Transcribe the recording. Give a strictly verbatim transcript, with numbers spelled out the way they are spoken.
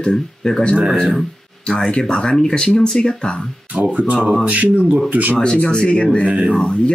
여기까지 한 네. 거죠. 아, 이게 마감이니까 신경 쓰이겠다. 어, 그쵸. 어, 튀는 것도 신경, 아, 신경 쓰이고. 쓰이겠네. 네. 어, 이게.